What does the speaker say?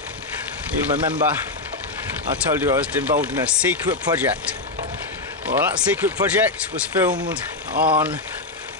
You remember I told you I was involved in a secret project. Well, that secret project was filmed on